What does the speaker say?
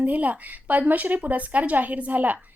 पद्मश्री पुरस्कार जाहीर झाला.